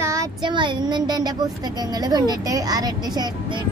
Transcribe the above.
ആ അച്ഛൻ വരുന്നുണ്ട് എന്റെ പുസ്തകങ്ങൾ കൊണ്ടിട്ട് ആ റെഡ് ഷർട്ട്.